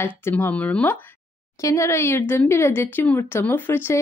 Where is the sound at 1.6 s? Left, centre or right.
Left.